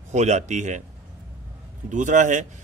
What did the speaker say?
हो जाती है। दूसरा है